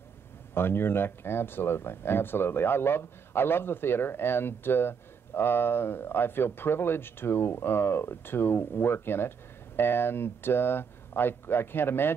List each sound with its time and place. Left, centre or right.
0.6 s speech: left